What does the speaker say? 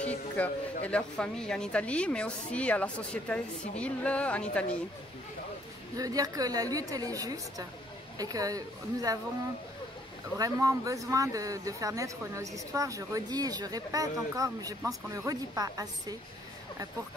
Et leurs familles en Italie, mais aussi à la société civile en Italie. Je veux dire que la lutte, elle est juste et que nous avons vraiment besoin de faire naître nos histoires. Je redis, je répète encore, mais je pense qu'on ne le redit pas assez pour